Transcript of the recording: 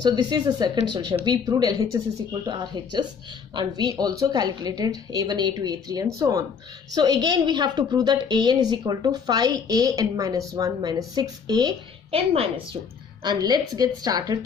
So this is the second solution. We proved LHS is equal to RHS and we also calculated A1, A2, A3 and so on. So again we have to prove that AN is equal to 5AN minus 1 minus 6AN minus 2. And let's get started.